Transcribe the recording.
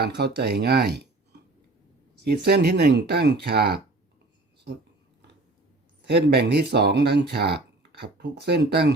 ารเข้าใจง่าย ขีดเส้นที่หนึ่งตั้งฉาก เส้นแบ่งที่สองตั้งฉากครับทุกเส้นตั้ง